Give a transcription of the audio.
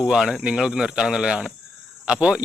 പോവുകയാണ്, നിങ്ങളിത് നിർത്തണം എന്നുള്ളതാണ്. അപ്പോൾ.